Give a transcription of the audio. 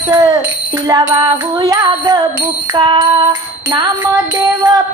तिला वाहूया ग बुक्का. नामदेव.